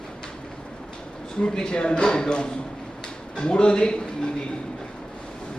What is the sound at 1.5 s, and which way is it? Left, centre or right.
A man's voice, left.